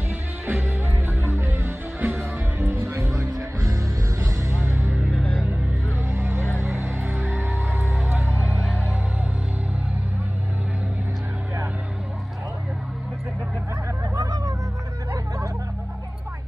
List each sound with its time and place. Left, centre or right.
0.5 s music: right
3.3 s music: right
4.6 s music: right
5.1 s music: centre
6.0 s vehicle: right
6.6 s music: right; by 8.6 s centre
14.1 s music: right